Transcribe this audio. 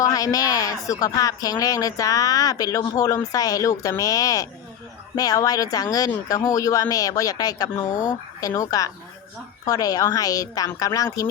อให้แม่สุขภาพแข็งแรงนะจ้า เป็นร่มโพธิ์ร่มไทรให้ลูกจ้ะแม่ แม่เอาไว้โลดจ้าเงิน ก็ฮู้อยู่ว่าแม่บ่อยากได้กับหนู แต่หนูก็พอได้เอาให้ตามกำลังที่